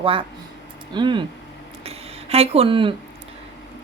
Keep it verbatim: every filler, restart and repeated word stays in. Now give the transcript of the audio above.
ว่า อืม ให้คุณ